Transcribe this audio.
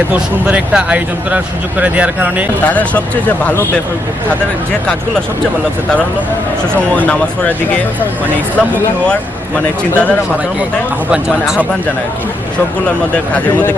এত সুন্দর একটা আয়োজন করার সুযোগ করে দেওয়ার কারণে। তাদের সবচেয়ে যে ভালো ব্যাপার, তাদের যে কাজগুলো সবচেয়ে ভালো লাগছে, তারা হলো সবসময় নামাজ পড়ার দিকে মানে ইসলামমুখী হওয়ার মানে চিন্তাধারা মাথার মধ্যে মানে আহ্বান জানায় আর কি, সবগুলোর মধ্যে কাজের মধ্যে।